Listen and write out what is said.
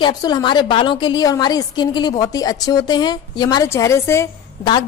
Capsule हमारे बालों के लिए और हमारी स्किन के लिए बहुत ही अच्छे होते हैं। ये हमारे चेहरे से दाग।